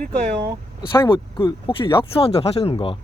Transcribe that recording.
드릴까요? 사장님 뭐 그 혹시 약수 한 잔 하셨는가?